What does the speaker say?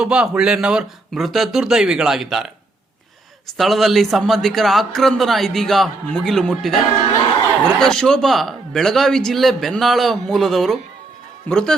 ಶೋಭಾ ಹುಳ್ಳೆನ್ನವರ್ ಮೃತ ದುರ್ದೈವಿಗಳಾಗಿದ್ದಾರೆ. ಸ್ಥಳದಲ್ಲಿ ಸಂಬಂಧಿಕರ ಆಕ್ರಂದನ ಇದೀಗ ಮುಗಿಲು ಮುಟ್ಟಿದೆ. ಮೃತ ಶೋಭಾ ಬೆಳಗಾವಿ ಜಿಲ್ಲೆ ಬೆನ್ನಾಳ ಮೂಲದವರು. ಮೃತ.